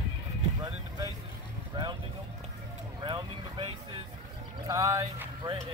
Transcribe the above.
Running the bases, we're rounding them, we're rounding the bases. Ty, Brent,